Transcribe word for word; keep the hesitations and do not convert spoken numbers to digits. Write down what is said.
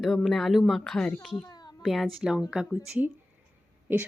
মানে আলু মাখা আর কি, পেঁয়াজ লঙ্কা কুচি। এসব।